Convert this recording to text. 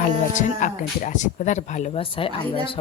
ভালো আছেন। আপনাদের আশীর্বাদ আর ভালোবাসায় আমরা।